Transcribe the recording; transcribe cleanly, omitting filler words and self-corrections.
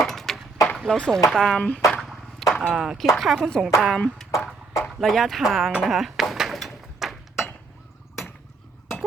เราส่งตาม คิดค่าขนส่งตาม ระยะทางนะคะ